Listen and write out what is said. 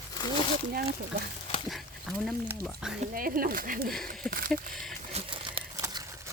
โอ้เฮ็ดหยังเถอะวะ เอาน้ำแน่บ่ แล่นนำกัน.